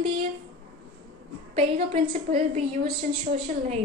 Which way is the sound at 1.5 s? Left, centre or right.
Right.